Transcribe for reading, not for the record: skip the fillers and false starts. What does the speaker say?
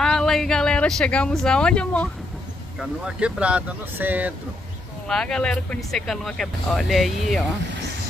Fala aí, galera, chegamos aonde, amor? Canoa Quebrada, no centro. Vamos lá, galera, conhecer Canoa Quebrada. Olha aí, ó.